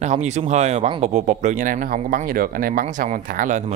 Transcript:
Nó không như súng hơi mà bắn bụp bụp bụp được nha anh em, nó không có bắn như được. Anh em bắn xong mình thả lên thì mình.